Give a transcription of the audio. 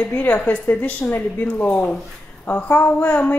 Liberia has traditionally been low. However,